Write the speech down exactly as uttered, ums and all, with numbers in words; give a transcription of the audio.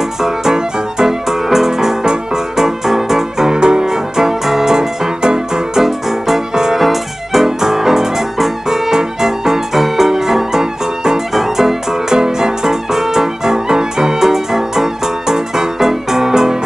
(no speech)